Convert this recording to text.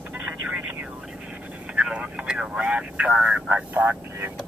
Message reviewed. You know, this will be the last time I talk to you.